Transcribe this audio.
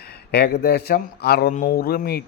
ഏകദേശം 600 മീറ്റർ.